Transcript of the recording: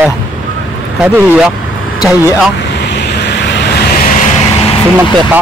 هذه هي التهيئة في المنطقة.